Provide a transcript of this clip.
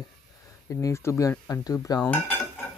It needs to be until brown.